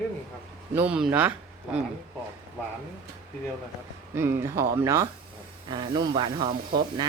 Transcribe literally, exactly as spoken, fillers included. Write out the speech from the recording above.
นิ่มครับ นุ่มเนาะ หวานกรอบหวานทีเดียวนะครับ อืมหอมเนาะอ่า นุ่มหวานหอมครบนะ